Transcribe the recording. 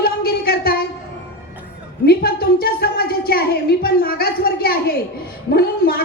गुलामगिरी करताय? मी पण तुमच्या समाजाची आहे, मी पण मागासवर्गीय आहे, म्हणून.